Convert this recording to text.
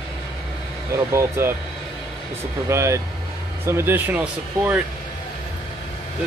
That'll bolt up. This will provide some additional support.